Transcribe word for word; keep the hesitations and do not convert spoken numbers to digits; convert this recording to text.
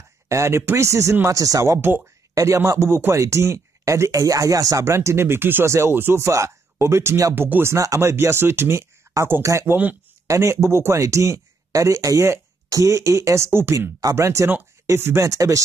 ɛɛ ne pre-season matches a wabɔ ɛde ama boboko a ne din ɛde ɛyɛ Ajax, aberante ne make sure sɛ oh, so far obetumi abɔ goals na ama ebia so etumi akɔnkan wɔn ɛne boboko a ne din ɛde ɛyɛ K A S Eupen. Aberanteɛ no efi bench ɛbɛ.